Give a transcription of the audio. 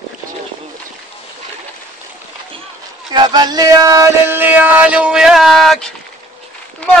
يا بالليالي الليالي وياك. ما.